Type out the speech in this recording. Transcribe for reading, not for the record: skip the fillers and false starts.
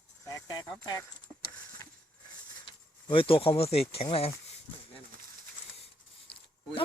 แตกแตกครับแตก เฮ้ย ตัว composite แข็งแรง แน่นอน